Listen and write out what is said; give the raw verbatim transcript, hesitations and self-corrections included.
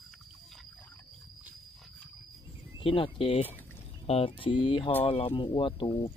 Khi nào chị chỉ họ là một tụ.